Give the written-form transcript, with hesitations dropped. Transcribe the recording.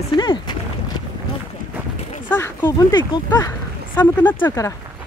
ですね。さあ、公文で行こうか。寒くなっちゃうから。